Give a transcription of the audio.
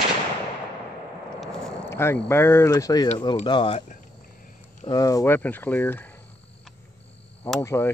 I can barely see that little dot. Weapons clear. On safe.